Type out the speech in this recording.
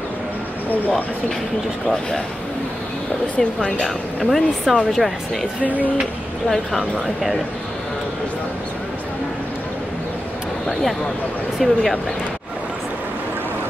or what. I think you can just go up there, but we'll soon find out. I'm wearing this Zara dress and it is very low cut. I'm not okay with it. But yeah, we'll see when we get up there.